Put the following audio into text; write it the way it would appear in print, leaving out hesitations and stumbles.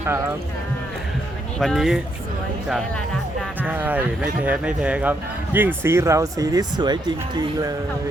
ครับ วันนี้ สวย จ้ะ แพ้ลาดาดา ใช่ไม่แพ้ไม่แพ้ครับ ยิ่งสีเราสีนี้สวยจริง ๆ เลย